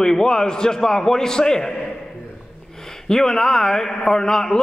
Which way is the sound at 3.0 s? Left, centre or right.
Centre.